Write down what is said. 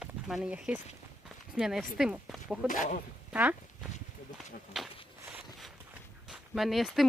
У мене є хист. У мене є стимул похудати. А? У мене є стимул.